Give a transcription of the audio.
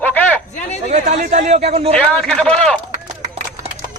ওকে। ওকে, তালি তালি। ওকে এখন। জিয়ান, কিছু বলো।